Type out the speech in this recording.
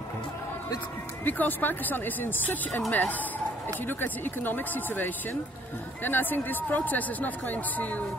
But because Pakistan is in such a mess, if you look at the economic situation, then I think this protest is not going to